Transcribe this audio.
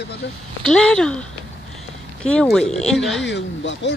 Claro. Qué bueno. Ahí un vapor.